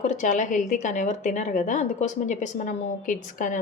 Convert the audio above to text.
చాలా హెల్తీ కానీ ఎవరు తినరు కదా, అందుకోసం అని చెప్పేసి మనము కిడ్స్ కానీ.